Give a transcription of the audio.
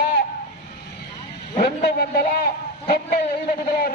295 అడుగుల.